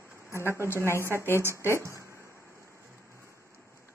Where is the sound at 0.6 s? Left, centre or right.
Left.